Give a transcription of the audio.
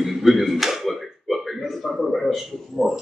Выдвинуть, заплакать, плакать. Это такое, конечно, можно.